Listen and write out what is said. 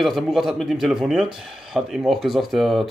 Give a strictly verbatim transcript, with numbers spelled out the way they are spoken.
Gesagt, der Murat hat mit ihm telefoniert, hat ihm auch gesagt, der